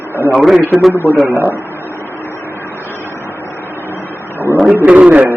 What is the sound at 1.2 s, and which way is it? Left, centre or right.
Speech, right.